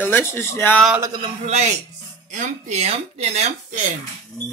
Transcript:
Delicious, y'all. Look at them plates. Empty, empty, and empty.